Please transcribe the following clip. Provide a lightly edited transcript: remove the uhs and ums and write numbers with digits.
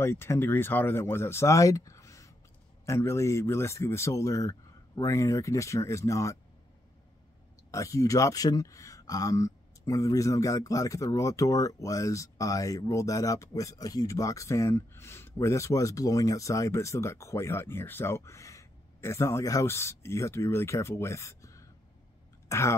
Probably 10 degrees hotter than it was outside. And really, realistically, with solar, running an air conditioner is not a huge option. One of the reasons I'm glad I kept the roll-up door was I rolled that up with a huge box fan where this was blowing outside, but it still got quite hot in here. So it's not like a house. You have to be really careful with how